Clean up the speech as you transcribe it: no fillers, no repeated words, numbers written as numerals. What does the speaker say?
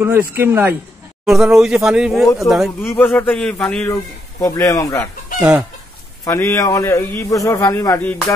কোনো স্কিম নাই। ওই যে পানির ও তো 2 বছর থাকি পানির প্রবলেম আমরার। হ্যাঁ। পানি অনেক, ই বছর পানি মাটি।